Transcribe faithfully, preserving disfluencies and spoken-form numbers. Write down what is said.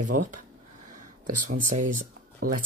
Up. This one says, let